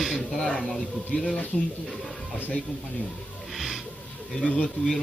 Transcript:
Que entráramos a discutir el asunto a seis compañeros. Ellos dos estuvieron.